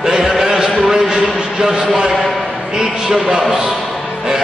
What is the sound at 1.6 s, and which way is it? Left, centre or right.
Speech, right.